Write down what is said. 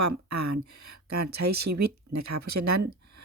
ความอ่านการใช้ชีวิตนะคะ เพราะฉะนั้น